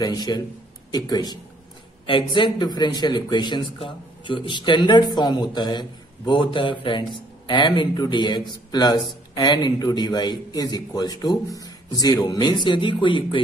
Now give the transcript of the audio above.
Differential equation. Exact differential equations का जो standard form होता है वो होता है friends m into dx plus n into dy is equals to 0। Means यदि कोई